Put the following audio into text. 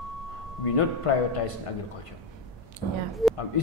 We're not prioritizing agriculture.